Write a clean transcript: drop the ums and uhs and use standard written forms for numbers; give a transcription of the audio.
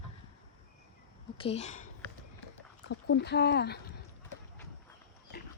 โอเค ขอบคุณค่ะ